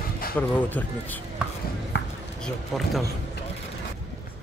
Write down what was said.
Prva utakmica za portal.